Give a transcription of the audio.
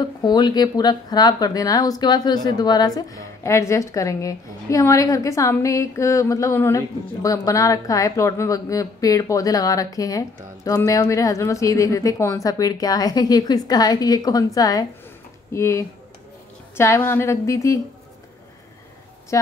खोल के पूरा ख़राब कर देना है, उसके बाद फिर उसे दोबारा से एडजस्ट करेंगे। ये हमारे घर के सामने एक मतलब उन्होंने बना रखा है, प्लॉट में पेड़ पौधे लगा रखे हैं। तो मैं और मेरे हस्बैंड बस यही देख रहे थे कौन सा पेड़ क्या है, ये किसका है, ये कौन सा है। ये चाय बनाने रख दी थी।